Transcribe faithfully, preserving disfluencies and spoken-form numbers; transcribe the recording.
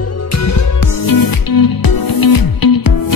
(no speech)